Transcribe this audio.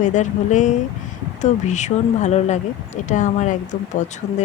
Weather হলে তো ভীষণ ভালো লাগে। এটা আমার একদম পছন্দের।